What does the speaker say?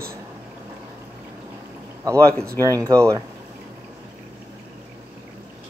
I like its green color.